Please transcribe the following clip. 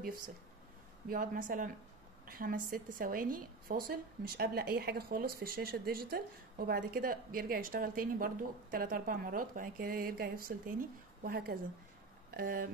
بيفصل، بيقعد مثلا 5 6 ثواني فاصل مش قابلة اي حاجة خالص في الشاشة ال digital، وبعد كده بيرجع يشتغل تاني برضو 3 4 مرات، وبعد كده يرجع يفصل تاني وهكذا.